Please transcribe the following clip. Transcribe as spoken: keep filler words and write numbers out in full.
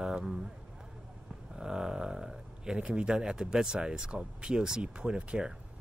Um, uh, and it can be done at the bedside. It's called P O C, point of care.